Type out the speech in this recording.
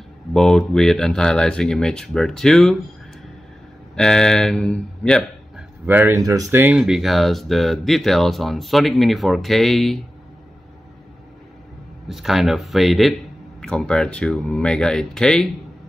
both with anti-aliasing image blur 2. And yep, very interesting because the details on Sonic Mini 4K is kind of faded compared to Mega 8K.